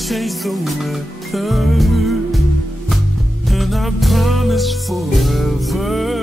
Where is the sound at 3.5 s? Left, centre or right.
Centre.